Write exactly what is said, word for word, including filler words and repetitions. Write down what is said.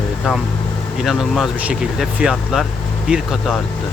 Tam inanılmaz bir şekilde fiyatlar bir katı arttı.